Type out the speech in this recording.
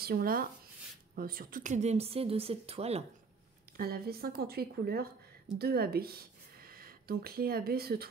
Là, sur toutes les DMC de cette toile. Elle avait 58 couleurs, 2 AB. Donc les AB se